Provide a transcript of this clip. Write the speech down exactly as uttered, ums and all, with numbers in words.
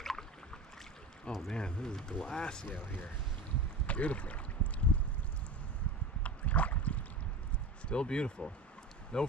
Oh man, this is glassy out here. Beautiful. Still beautiful. No